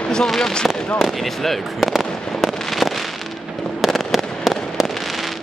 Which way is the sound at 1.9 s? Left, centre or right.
Centre.